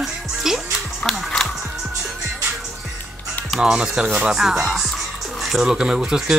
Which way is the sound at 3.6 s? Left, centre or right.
Centre.